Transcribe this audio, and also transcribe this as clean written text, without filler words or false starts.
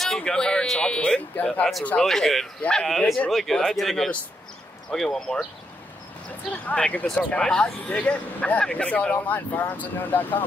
Gunpowder and chocolate. Gunpowder That's really good. Yeah, that is really good. I dig it. I'll get one more. That's kind of hot. Can I get this online? Hot? You dig it? Yeah, you can sell it online, firearmsunknown.com.